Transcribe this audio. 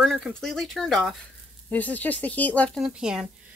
Burner completely turned off. This is just the heat left in the pan.